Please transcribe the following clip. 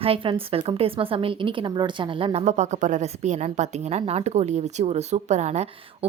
Hi friends, welcome to Esma சமையல். இன்றைக்கி நம்மளோட சேனலில் நம்ம பார்க்க போகிற ரெசிபி என்னென்னு பார்த்தீங்கன்னா, நாட்டுக்கோழியை வச்சு ஒரு சூப்பரான